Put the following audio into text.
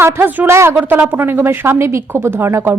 28 জুলাই আগরতলা পুর নিগমের সামনে বিক্ষোভ ও ধর্ণা।